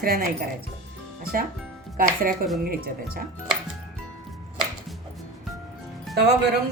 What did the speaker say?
नाही करायच्या, अशा कासऱ्या करून घ्यायच्या त्याच्या. तवा गरम.